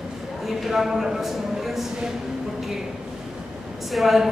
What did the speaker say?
Y esperamos la próxima audiencia porque se va a demostrar.